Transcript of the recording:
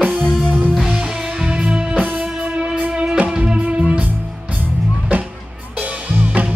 (no speech)